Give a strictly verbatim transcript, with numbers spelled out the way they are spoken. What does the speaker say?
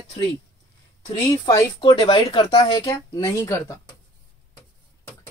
Three three five को divide करता है क्या? नहीं करता।